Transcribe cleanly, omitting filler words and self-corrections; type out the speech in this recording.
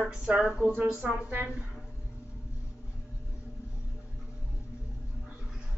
Circles or something.